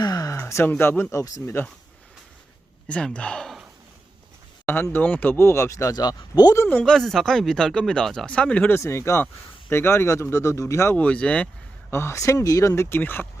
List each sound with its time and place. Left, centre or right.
0.0 s a sound: left
0.3 s a sound: left
0.7 s speech: left
2.8 s speech: centre
4.6 s speech: left
5.4 s speech: left
5.9 s speech: left
6.8 s speech: centre
8.3 s speech: centre
8.7 s speech: left
10.9 s speech: centre
11.9 s speech: left